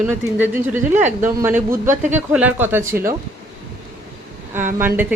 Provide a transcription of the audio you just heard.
জন্য 3-4 দিন ছুটি ছিল একদম, মানে বুধবার থেকে খোলার কথা ছিল, মানডে থেকে।